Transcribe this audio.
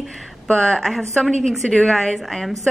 But I have so many things to do, guys. I am so